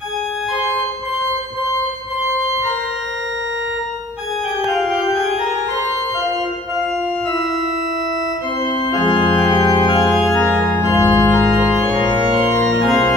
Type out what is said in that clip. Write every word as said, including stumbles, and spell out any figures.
(no speech)